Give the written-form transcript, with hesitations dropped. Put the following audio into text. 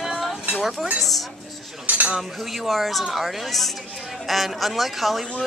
Your voice, who you are as an artist, and unlike Hollywood,